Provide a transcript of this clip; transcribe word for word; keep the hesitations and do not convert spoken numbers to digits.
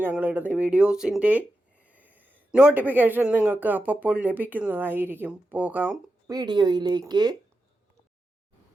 ഞങ്ങളിടുന്ന വീഡിയോസിന്റെ notification നിങ്ങൾക്ക് അപ്പോൾ ലഭിക്കുന്നതായിരിക്കും. പോകാം വീഡിയോയിലേക്ക്.